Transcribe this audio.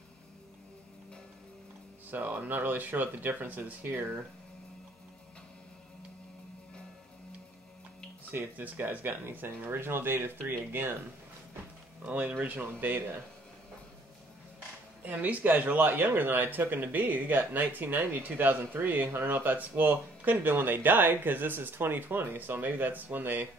So I'm not really sure what the difference is here. Let's see if this guy's got anything. Original data 3 again. Only the original data. Damn, these guys are a lot younger than I took them to be. You got 1990, 2003. I don't know if that's... Well, couldn't have been when they died, because this is 2020, so maybe that's when they...